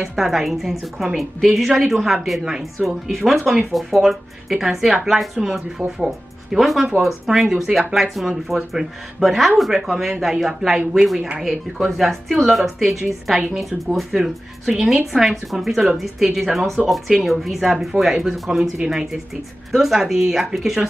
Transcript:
That you intend to come in. They usually don't have deadlines. So if you want to come in for fall, they can say apply 2 months before fall. If you want to come for spring, they'll say apply 2 months before spring. But I would recommend that you apply way, way ahead, because there are still a lot of stages that you need to go through. So you need time to complete all of these stages and also obtain your visa before you're able to come into the United States. Those are the application